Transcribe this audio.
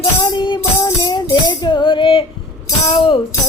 ગરીબોને દેજો રે. ખાઓ.